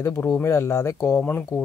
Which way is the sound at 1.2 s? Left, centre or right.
Left.